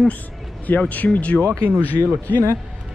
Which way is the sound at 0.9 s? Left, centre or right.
Left.